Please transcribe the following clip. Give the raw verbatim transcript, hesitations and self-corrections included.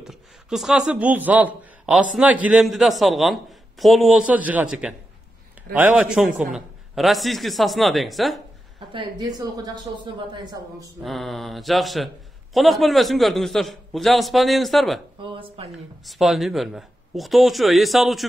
Кыскасы, бул зал астына килемди да салган, полу болсо жыгач экен. Аябай чоң комната. Российский сосна деңиз, э? Атайын ден соолугу жакшы болсун деп атайын салган ушуну. Жакшы. Конок бөлмөсүн көрдүңүздөр. Бул жагы спальныйыңыздарбы? Ооба, спальный. Спальный бөлмө. Уктоочу, эс алуучу.